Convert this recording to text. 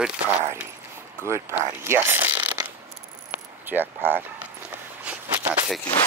Good potty. Good potty. Yes. Jackpot. Not taking.